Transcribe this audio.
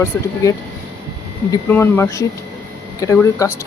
Certificate, diploma marksheet, category caste.